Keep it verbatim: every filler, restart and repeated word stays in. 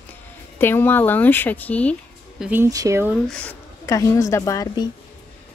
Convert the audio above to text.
Tem uma lancha aqui, vinte euros. Carrinhos da Barbie.